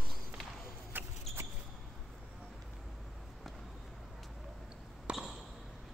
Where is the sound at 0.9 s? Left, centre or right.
Right.